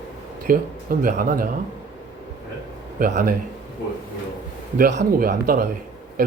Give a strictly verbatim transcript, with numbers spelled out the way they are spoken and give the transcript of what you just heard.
돼요? 넌 왜 안 하냐? 네? 왜 안 해? 뭐, 뭐요? 내가 하는 거 왜 안 따라해?